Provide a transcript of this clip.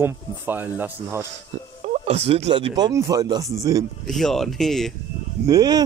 Bomben fallen lassen hat. Hast du Hitler die Bomben fallen lassen sehen? Ja, nee. Nee?